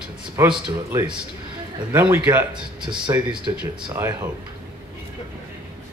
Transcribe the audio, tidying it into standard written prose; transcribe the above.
It's supposed to, at least. And then we get to say these digits, I hope.